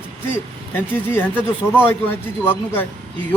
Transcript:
ह्यांचा जो स्वभाव आहे किंवा ह्यांची जी वागणूक आहे ही.